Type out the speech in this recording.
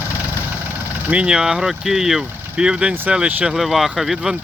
Міні-Агро, Київ, південь, селище Глеваха.